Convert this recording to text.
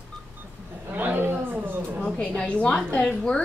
Oh. Okay, now you want the word.